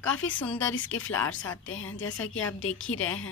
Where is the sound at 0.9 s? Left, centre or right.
Left.